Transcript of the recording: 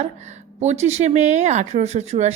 25শে মে 1884।